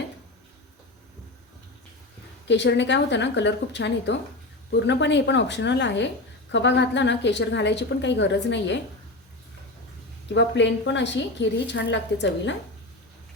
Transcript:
केशरने काय होतं ना, कलर खूप छान येतो. पूर्णपणे हे पण ऑप्शनल आहे. खवा घातला ना, केशर घालायची पण काही गरज नाही आहे किंवा प्लेन पण अशी खीरही छान लागते चवीला.